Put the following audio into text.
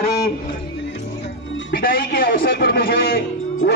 विदाई के अवसर पर मुझे।